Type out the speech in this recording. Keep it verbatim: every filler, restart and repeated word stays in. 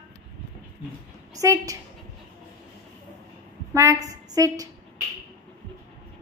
Sit. Max, sit.